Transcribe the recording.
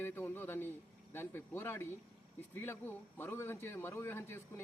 ఏదైతే ఉందో దానిపై పోరాడి ఈ స్త్రీలకు మరో వివాహం చేసుకునే.